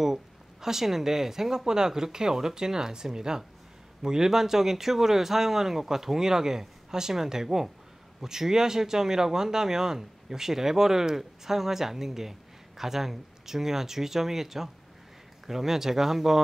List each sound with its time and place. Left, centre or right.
0.0 s speech: centre